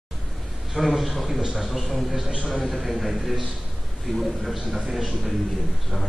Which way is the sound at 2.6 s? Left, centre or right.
Centre.